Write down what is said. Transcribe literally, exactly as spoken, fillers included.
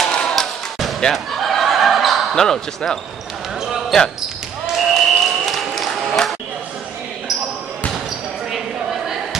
Yeah. No, no, just now. Yeah.